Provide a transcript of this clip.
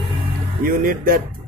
You need that.